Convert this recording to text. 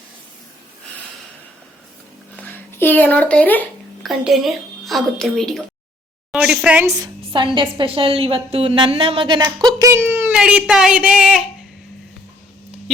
ಹೀಗೆ ನೋಡ್ತಾ ಇರಿ, ಕಂಟಿನ್ಯೂ ಆಗುತ್ತೆ ವಿಡಿಯೋ. ನೋಡಿ friends, Sunday special ಇವತ್ತು ನನ್ನ ಮಗನ ಕುಕ್ಕಿಂಗ್ ನಡೀತಾ ಇದೆ.